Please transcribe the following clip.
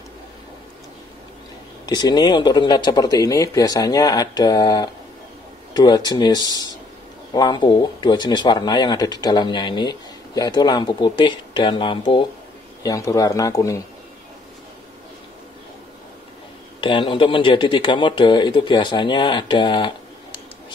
Di sini untuk ring light seperti ini biasanya ada dua jenis lampu, dua jenis warna yang ada di dalamnya ini, yaitu lampu putih dan lampu yang berwarna kuning. Dan untuk menjadi tiga mode itu biasanya ada